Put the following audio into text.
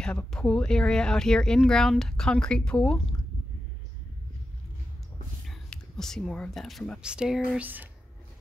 We have a pool area out here, in-ground concrete pool. We'll see more of that from upstairs.